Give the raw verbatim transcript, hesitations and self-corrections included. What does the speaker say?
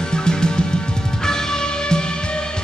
(no speech)